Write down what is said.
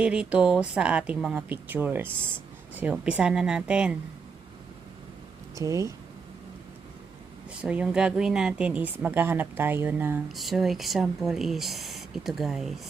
Rito sa ating mga pictures. So, umpisa na natin. Okay. So, yung gagawin natin is maghahanap tayo ng, so, example is ito, guys.